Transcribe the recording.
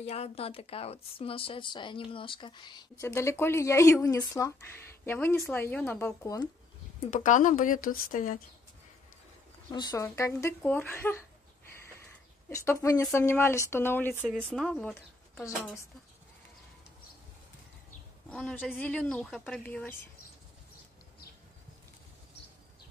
Я одна такая вот сумасшедшая немножко. Далеко ли я ее унесла? Я вынесла ее на балкон. И пока она будет тут стоять. Ну что, как декор. И чтоб вы не сомневались, что на улице весна, вот, пожалуйста. Он уже зеленуха пробилась.